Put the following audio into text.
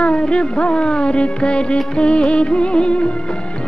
बार करते हैं।